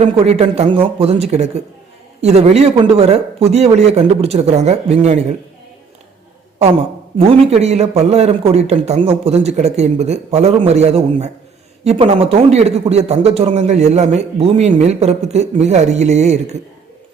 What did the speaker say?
கோடி டன் தங்கம் புதஞ்சு கிடக்கு. இதை வெளியே கொண்டு வர புதிய வழியை கண்டுபிடிச்சிருக்கிறாங்க விஞ்ஞானிகள். ஆமாம், பூமிக்கடியில் பல்லாயிரம் கோடி டன் தங்கம் புதஞ்சு கிடக்கு என்பது பலரும் அறியாத உண்மை. இப்போ நம்ம தோண்டி எடுக்கக்கூடிய தங்கச் சுரங்கங்கள் எல்லாமே பூமியின் மேல்பரப்புக்கு மிக அருகிலேயே இருக்கு.